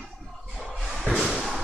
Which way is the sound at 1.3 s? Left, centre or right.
Centre.